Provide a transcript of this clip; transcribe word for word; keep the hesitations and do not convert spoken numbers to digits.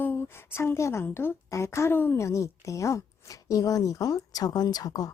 상대방도 날카로운 면이 있대요. 이건 이거, 저건 저거.